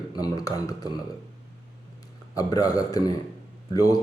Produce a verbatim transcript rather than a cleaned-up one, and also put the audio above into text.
നമ്മൾ കണ്ടെത്തുന്നത്. അബ്രാഹത്തിന് ലോത്ത്.